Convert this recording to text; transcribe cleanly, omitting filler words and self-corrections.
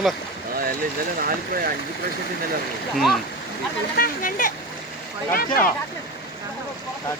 ഇന്നലെ 4 5 പ്രാവശ്യം ഇന്നലെ ഇറങ്ങി.